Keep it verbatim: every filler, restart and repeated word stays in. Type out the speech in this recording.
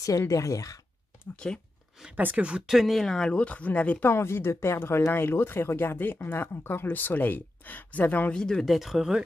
Ciel derrière. Ok? Parce que vous tenez l'un à l'autre, vous n'avez pas envie de perdre l'un et l'autre. Et regardez, on a encore le soleil. Vous avez envie d'être heureux.